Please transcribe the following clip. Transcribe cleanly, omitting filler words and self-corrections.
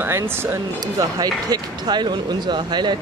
Eins, unser Hightech-Teil und unser Highlight.